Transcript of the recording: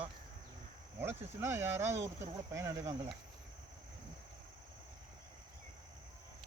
முளைச்சிச்சுன்னா யாராவது ஒருத்தர் கூட பயனடைவாங்களே.